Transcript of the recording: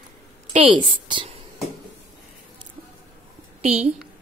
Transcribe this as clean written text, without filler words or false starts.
Taste. T.